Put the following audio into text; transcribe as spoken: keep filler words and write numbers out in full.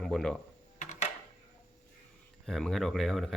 างบนออก เมื่องัดออกแล้วนะครับ